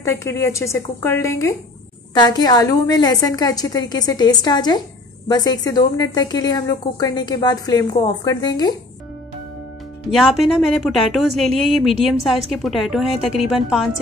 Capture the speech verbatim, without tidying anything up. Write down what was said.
तक के लिए अच्छे से कुक कर लेंगे ताकि आलू में लहसुन का अच्छे तरीके से टेस्ट आ जाए। बस एक से दो मिनट तक के लिए हम लोग कुक करने के बाद फ्लेम को ऑफ कर देंगे। यहाँ पे ना मैंने पोटैटोज़ ले लिए, ये मीडियम साइज़ के पोटैटो हैं, तकरीबन पाँच से।